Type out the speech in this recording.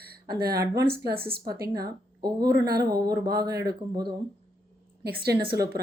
அந்த advance classes பார்த்திங்கன்னா ஒவ்வொரு நாளும் ஒவ்வொரு பாகம் எடுக்கும் போதும் நெக்ஸ்ட் என்ன சொல்ல போகிறாங்க.